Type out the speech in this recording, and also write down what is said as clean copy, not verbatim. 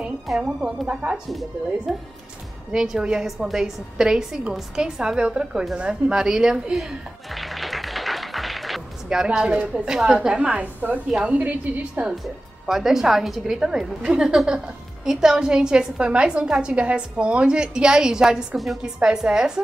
É uma planta da caatinga, beleza? Gente, eu ia responder isso em 3 segundos. Quem sabe é outra coisa, né? Marília se garantiu. Valeu, pessoal. Até mais. Estou aqui a um grito de distância. Pode deixar, a gente grita mesmo. Então, gente, esse foi mais um Caatinga Responde. E aí, já descobriu que espécie é essa?